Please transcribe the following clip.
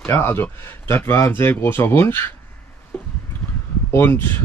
Ja, also das war ein sehr großer Wunsch. Und